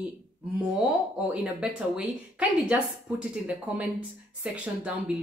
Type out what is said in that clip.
More or in a better way, kindly just put it in the comment section down below.